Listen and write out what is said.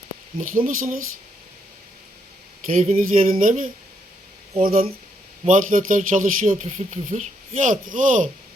Mutlu musunuz? Keyfiniz yerinde mi? Oradan vantilatör çalışıyor püfür püfür. Yat o.